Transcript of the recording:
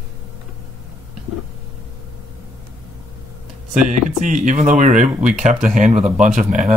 So you can see, even though we kept a hand with a bunch of mana,